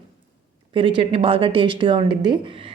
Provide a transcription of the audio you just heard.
పెరుగు చట్నీ బాగా టేస్ట్గా ఉండిద్ది.